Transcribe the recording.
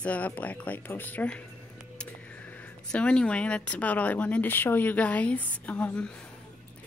A black light poster. So anyway, that's about all I wanted to show you guys.